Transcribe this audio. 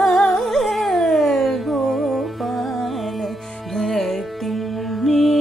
Gopala भक्तिं।